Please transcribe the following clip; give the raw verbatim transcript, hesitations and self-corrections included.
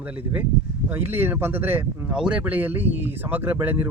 ಗ್ರಾಮದಲ್ಲಿದ್ದೀವಿ. ಇಲ್ಲಿ ಏನಪ್ಪ ಅಂತಂದರೆ, ಅವರೇ ಬೆಳೆಯಲ್ಲಿ ಈ ಸಮಗ್ರ ಬೆಳೆ ನಿರ್ವಹಣೆ.